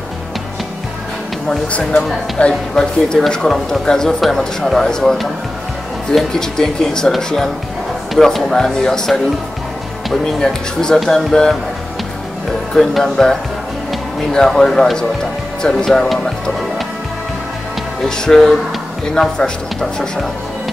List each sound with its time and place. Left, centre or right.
1.7 s speech: left
6.1 s speech: centre
10.2 s speech: centre
12.7 s speech: centre
18.0 s speech: centre